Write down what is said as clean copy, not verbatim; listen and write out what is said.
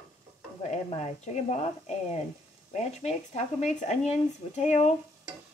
I'm going to add my chicken broth and ranch mix, taco mix, onions, potato.